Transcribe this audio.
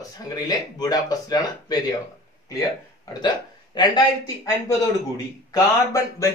ഹംഗറിയിലെ ബുഡാപെസ്റ്റിലാണ് വേദിയാവുന്നത്. Clear? അടുത്ത 2050 കൂടി carbon